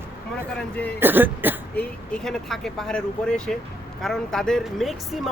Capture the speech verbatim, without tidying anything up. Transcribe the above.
মনে করেন যে এই এখানে থাকে পাহাড়ের উপরে এসে, কারণ তাদের ম্যাক্সিমাম।